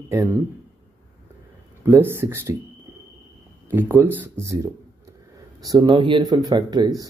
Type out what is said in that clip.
N plus 60 equals 0. So now here if I factorize,